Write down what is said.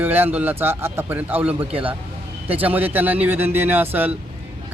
वेगवेगळ्या आंदोलनाचा आत्तापर्यंत अवलंब केला. त्याच्यामध्ये त्यांना निवेदन देणं असेल.